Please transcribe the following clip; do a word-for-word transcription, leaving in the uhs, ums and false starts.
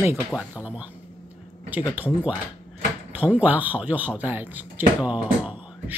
那个管子了吗？这个铜管，铜管好就好在这个。